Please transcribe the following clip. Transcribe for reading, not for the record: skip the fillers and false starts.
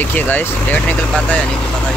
देखिए guys, rate निकल पाता है या नहीं निकल पाता।